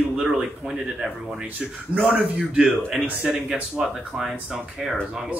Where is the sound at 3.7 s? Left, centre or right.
Centre.